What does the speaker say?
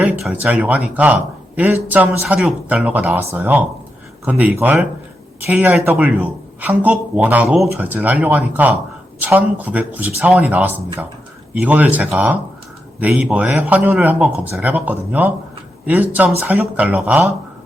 결제하려고 하니까 1.46달러가 나왔어요. 그런데 이걸 KRW 한국 원화로 결제를 하려고 하니까 1994원이 나왔습니다. 이거를 제가 네이버에 환율을 한번 검색을 해봤거든요. 1.46달러가